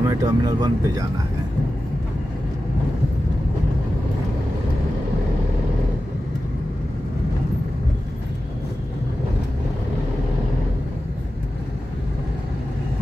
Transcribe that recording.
हमें टर्मिनल 1 पे जाना है।